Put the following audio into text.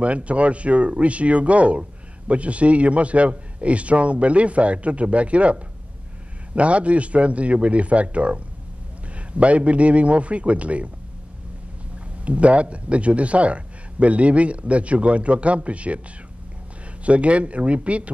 Towards your reaching your goal. But you see, you must have a strong belief factor to back it up. Now, how do you strengthen your belief factor? By believing more frequently that you desire, believing that you're going to accomplish it. So again, repeat.